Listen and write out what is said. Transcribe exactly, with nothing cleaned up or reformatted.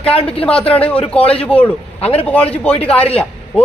അക്കാഡമിക്കിൽ മാത്രമാണ് ഒരു കോളേജ് പോവുള്ളൂ. അങ്ങനെ കോളേജിൽ പോയിട്ട് കാര്യമില്ല.